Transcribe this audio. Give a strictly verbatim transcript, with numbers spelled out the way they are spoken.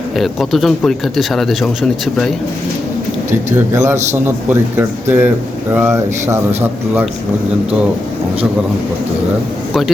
কতজন পরীক্ষার্থী সারা দেশে অংশ নিচ্ছে প্রায়? তৃতীয় ক্লাস সনদ পরীক্ষার্থী প্রায় সাড়ে সাত লাখ পর্যন্ত অংশগ্রহণ করতেছে। কয়টি?